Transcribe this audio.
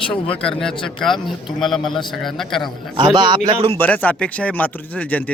उभं करण्याचं काम हे तुम्हाला मला सगळ्यांना करावं लागेल. आबा, आपल्याकडून बऱ्याच अपेक्षा आहे मातृत्व जनते.